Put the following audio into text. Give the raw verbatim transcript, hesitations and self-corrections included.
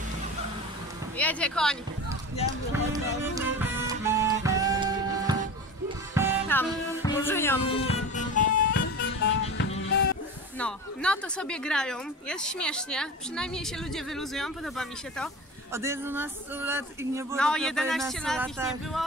Jedzie koń. Tam, murzyniom. No, no to sobie grają, jest śmiesznie, przynajmniej się ludzie wyluzują, podoba mi się to. Od jedenastu lat ich nie było. No, jedenaście lat ich nie było.